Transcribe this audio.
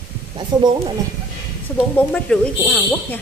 Mã số 4 nữa này. Số 4 4,5 m của Hàn Quốc nha.